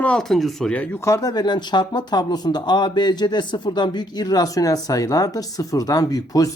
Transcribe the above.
16. soruya. Yukarıda verilen çarpma tablosunda A, B, C, D sıfırdan büyük irrasyonel sayılardır. Sıfırdan büyük pozitif.